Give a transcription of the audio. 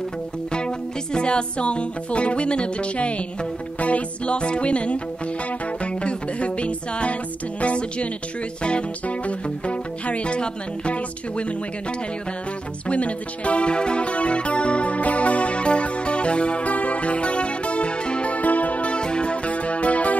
This is our song for the women of the chain, these lost women who've been silenced, and Sojourner Truth and Harriet Tubman, these two women we're going to tell you about. It's Women of the Chain.